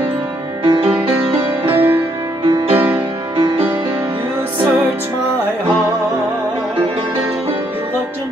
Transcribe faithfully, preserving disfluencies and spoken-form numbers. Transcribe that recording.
You searched my heart, you looked in.